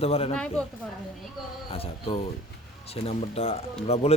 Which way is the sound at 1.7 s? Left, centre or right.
Left.